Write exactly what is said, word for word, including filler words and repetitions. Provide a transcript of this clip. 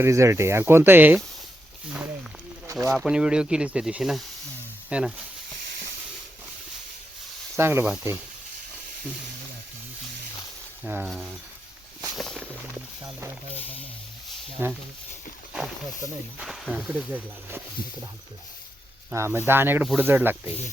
Result आहे. आणि कोणतं आहे? हो, आपण व्हिडिओ केलीच त्या दिवशी ना, है ना? चांगलं भात आहे. हां. हां. इकडे जड लागला, इकडे हलकं. हां, मग दाण्याकडे पुढे जड लागते.